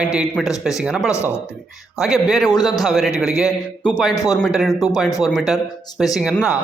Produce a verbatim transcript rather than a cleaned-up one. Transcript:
Eight metre ಸ್ಪೇಸಿಂಗನ್ನು ಬಳಸ್ತಾ ಹೋಗ್ತೀವಿ. ಹಾಗೆ ಬೇರೆ ಉಳಿದಂತಹ ವೆರೈಟಿಗಳಿಗೆ two point four meter into two point four meter ಸ್ಪೇಸಿಂಗನ್ನು.